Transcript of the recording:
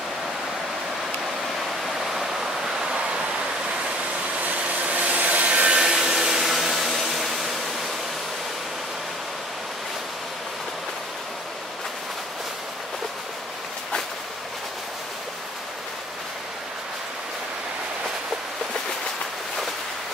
(no speech)